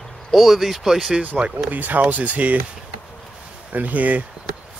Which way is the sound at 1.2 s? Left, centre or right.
Right.